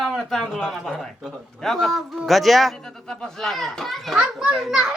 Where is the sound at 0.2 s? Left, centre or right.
Centre.